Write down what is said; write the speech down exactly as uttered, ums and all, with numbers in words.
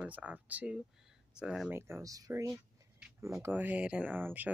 Off too, so that'll make those free. I'm gonna go ahead and um, show.